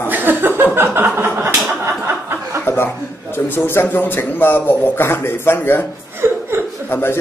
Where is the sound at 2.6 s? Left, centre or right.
Left.